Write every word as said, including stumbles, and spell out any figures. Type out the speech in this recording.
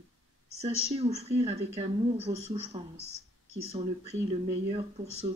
Sachez offrir avec amour vos souffrances, qui sont le prix le meilleur pour sauver.